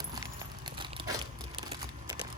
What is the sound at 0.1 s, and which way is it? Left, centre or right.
Crumpling, centre.